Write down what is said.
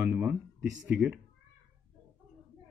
1 1, this figure.